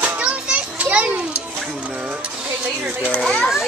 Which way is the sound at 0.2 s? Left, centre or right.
Right.